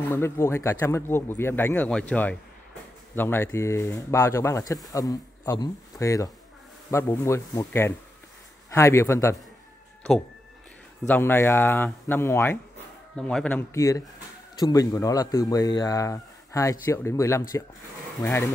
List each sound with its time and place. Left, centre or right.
0.1 s speech: centre
11.1 s speech: centre